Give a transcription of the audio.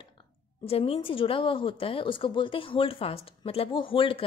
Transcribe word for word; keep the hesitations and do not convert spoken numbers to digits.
ज़मीन से जुड़ा हुआ होता है उसको बोलते हैं होल्ड फास्ट, मतलब वो होल्ड कर।